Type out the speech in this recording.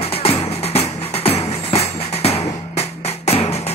(no speech)